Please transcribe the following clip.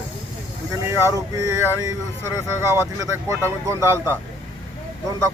त्यांनी आरोपी आणि सरळ सरळ गावात हिंडत आहे. कोर्टामध्ये दोनदा आलता, दोनदा.